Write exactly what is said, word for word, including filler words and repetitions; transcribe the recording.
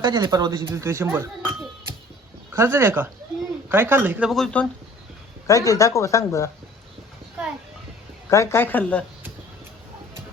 काय झाले परवा दिवशी दिले ते शंभर खर्च नाही का? काय खाल्लं? इकडे बघू तोंड. काय केलं दाखव, सांग बरं. काय? काय काय खाल्लं?